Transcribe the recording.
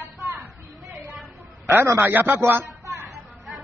Hein, maman, il n'y a pas quoi?